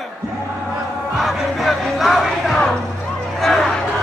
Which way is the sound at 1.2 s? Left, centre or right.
Centre.